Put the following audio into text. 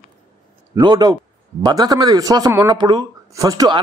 No doubt, భద్రత మీద విశ్వాసం ఉన్నప్పుడు ఫస్ట్.